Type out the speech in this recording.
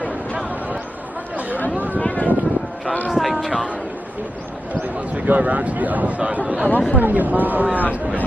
Trying to just take charm. I think once we go around to the other side of the แต่ว่าคนเยอะมาก